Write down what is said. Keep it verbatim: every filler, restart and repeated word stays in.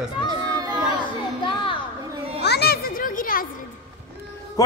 Ona je za drugi razred.